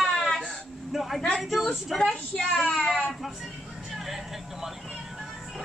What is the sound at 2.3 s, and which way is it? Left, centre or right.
Speech, left.